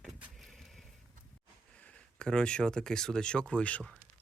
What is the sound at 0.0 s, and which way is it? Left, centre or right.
Vehicle, centre.